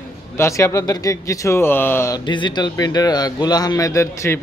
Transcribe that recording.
তো আজকে আপনাদেরকে কিছু ডিজিটাল প্রিন্টের গুল আহমেদের থ্রি।